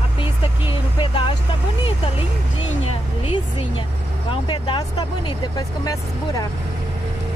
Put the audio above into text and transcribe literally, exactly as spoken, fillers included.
A pista aqui no pedágio tá bonita, lindinha, lisinha. Vai um pedaço tá bonito, depois começa os buracos.